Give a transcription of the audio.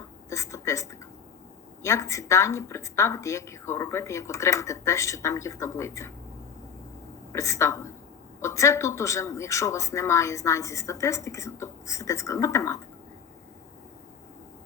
Це статистика. Як ці дані представити, як їх обробити, як отримати те, що там є в таблицях представлено. Оце тут уже, якщо у вас немає знань зі статистики, то статистика, математика.